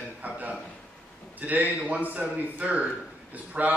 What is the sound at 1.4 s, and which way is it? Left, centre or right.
Speech, right.